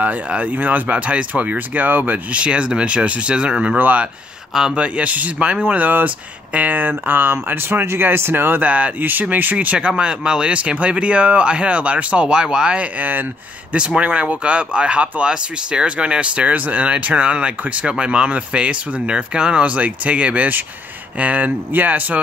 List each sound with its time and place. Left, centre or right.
0.3 s speech: right
2.4 s speech: right
3.7 s speech: right
9.8 s speech: centre